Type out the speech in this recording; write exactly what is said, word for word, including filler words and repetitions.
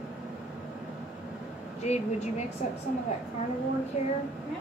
Jade, would you mix up some of that Carnivore Care?